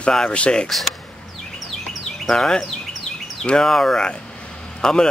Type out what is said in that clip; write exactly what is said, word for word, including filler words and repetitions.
Five or six. All right. All right. I'm gonna.